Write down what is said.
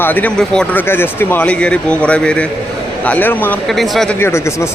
അതിന് മുമ്പ് ഫോട്ടോ എടുക്കാൻ ജസ്റ്റ് മാളിൽ കയറി പോകും കുറേ പേര്. നല്ലൊരു മാർക്കറ്റിംഗ് സ്ട്രാറ്റജി കേട്ടോ ക്രിസ്മസ്.